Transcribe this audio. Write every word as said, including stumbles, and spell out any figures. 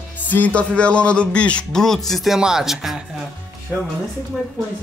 Sinto a fivelona do bicho, bruto, sistemático. Chama, eu nem sei como é que põe isso.